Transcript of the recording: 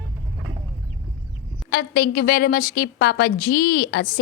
At thank you very much kay Papa G at